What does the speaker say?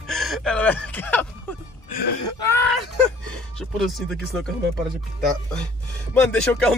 Ela vai ficar puta. Deixa eu pôr o cinto aqui, senão o carro vai parar de apitar. Mano, deixa o carro.